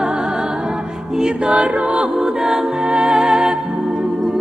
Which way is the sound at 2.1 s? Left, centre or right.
Centre.